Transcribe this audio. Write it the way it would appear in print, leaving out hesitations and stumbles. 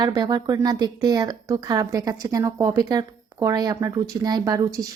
ব্যবহার করে না, দেখতে এত খারাপ দেখাচ্ছে কেন, কবেকার কড়াই আপনার রুচি নাই বা রুচি।